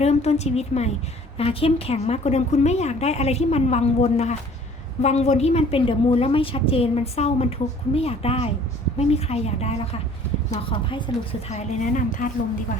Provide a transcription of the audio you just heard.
เริ่มต้นชีวิตใหม่นะคะเข้มแข็งมากกว่าเดิมคุณไม่อยากได้อะไรที่มันวังวนนะคะ วังวนที่มันเป็น The Moon แล้วไม่ชัดเจนมันเศร้ามันทุกข์คุณไม่อยากได้ ไม่มีใครอยากได้แล้วค่ะหมอขอไพ่สรุปสุดท้ายเลยแนะนำธาตุลมดีกว่า